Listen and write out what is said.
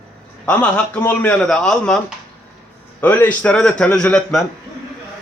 Ama hakkım olmayanı da almam. Öyle işlere de tenezzül etmem.